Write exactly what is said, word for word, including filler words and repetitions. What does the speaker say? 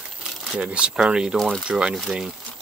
Yeah, because apparently you don't want to drill anything.